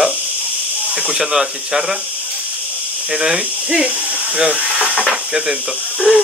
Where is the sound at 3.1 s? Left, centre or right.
Centre.